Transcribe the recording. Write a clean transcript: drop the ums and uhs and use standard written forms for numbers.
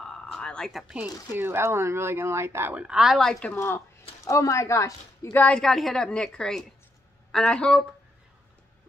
I like the pink too. Evelyn's really gonna like that one. I liked them all. Oh my gosh. You guys got to hit up KnitCrate. And I hope